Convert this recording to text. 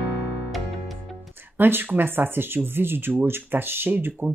Antes de começar a assistir o vídeo de hoje, que está cheio de